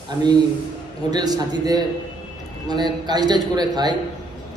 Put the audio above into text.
আমি হোটেল সাথীতে মানে কাজ টাজ করে খাই।